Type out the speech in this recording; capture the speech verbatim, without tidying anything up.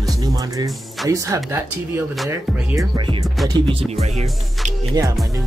This new monitor. I used to have that T V over there, right here, right here. That T V used to be right here. And yeah, my new